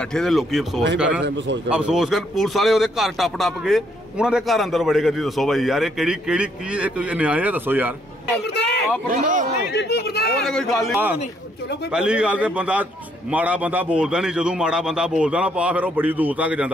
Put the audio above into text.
बैठे दे लोकी अफसोस करन, अफसोस करन। पुलिस आह्ले ओह्दे घर टप टप के उ'नां दे घर अंदर बड़े कदी। दस्सो भाई यार, एह् केह्ड़ी, की एह् कोई न्याय ऐ? दस्सो यार। ओह् ते कोई गल्ल निं। पैह्ली गल्ल ते बंदा माड़ा बंदा बोलदा निं, जदूं माड़ा बंदा बोलदा ना भा, फिर ओह् बड़ी दूर तक जंदा।